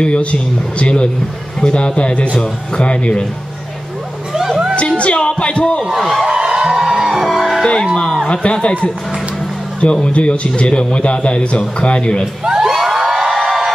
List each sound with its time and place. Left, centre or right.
0.0 s a man's voice: left
4.3 s a sound: centre
4.9 s a man's voice: left
5.9 s speech: centre
6.2 s music: centre
7.2 s music: centre
8.3 s a man's voice: left
10.0 s a man's voice: left
12.4 s crowd: centre